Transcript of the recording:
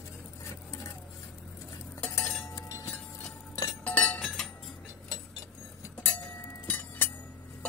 (no speech)